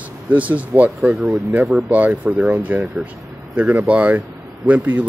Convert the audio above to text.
This is what Kroger would never buy for their own janitors. They're going to buy wimpy.